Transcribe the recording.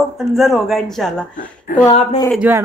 मंजर होगा इंशाल्लाह। तो आपने जो है।